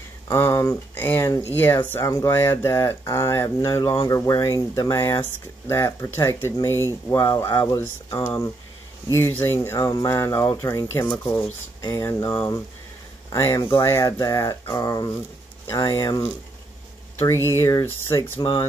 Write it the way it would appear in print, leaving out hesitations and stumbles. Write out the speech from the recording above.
And yes, I'm glad that I am no longer wearing the mask that protected me while I was using mind-altering chemicals. And I am glad that I am 3 years, 6 months.